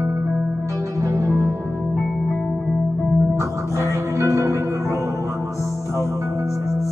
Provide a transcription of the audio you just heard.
Cold we grow on stones and